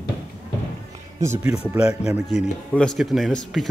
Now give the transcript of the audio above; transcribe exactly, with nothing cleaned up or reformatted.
This is a beautiful black Lamborghini. Well, let's get the name. Let's speak.